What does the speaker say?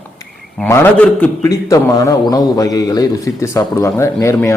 மனதிற்கு பிடித்தமான உணவு வகைகளை ருசித்து சாப்பிடுவாங்க. நேர்மையான.